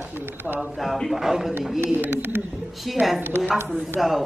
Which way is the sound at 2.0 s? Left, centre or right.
Right.